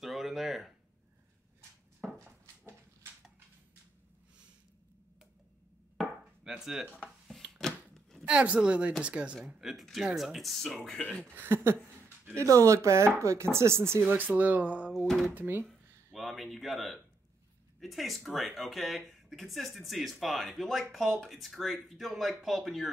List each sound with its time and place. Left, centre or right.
0.0 s a sound: centre
6.4 s speech: centre
7.5 s a sound: centre
8.3 s speech: centre
9.7 s speech: centre
11.3 s speech: right
12.4 s speech: right
16.1 s speech: centre